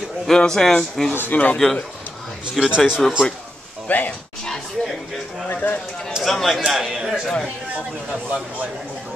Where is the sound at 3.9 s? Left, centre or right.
Left.